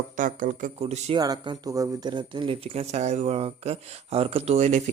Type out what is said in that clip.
ഗുണഭോക്താക്കൾക്ക് കുടിശ്ശിക അടക്കം തുക വിതരണത്തിന് ലഭിക്കാൻ സാധ്യതയുള്ളവർക്ക് അവർക്ക് തുക ലഭിക്കും.